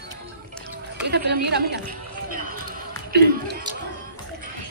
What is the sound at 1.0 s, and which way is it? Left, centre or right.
Chatter, right.